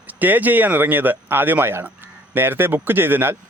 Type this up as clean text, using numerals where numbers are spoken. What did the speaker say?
Stay ചെയ്യാൻ ഇറങ്ങിയത് ആദ്യമായാണ്. നേരത്തെ ബുക്ക് ചെയ്തതിനാൽ.